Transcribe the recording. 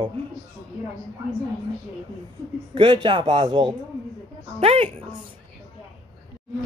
Good job, Oswald. Thanks.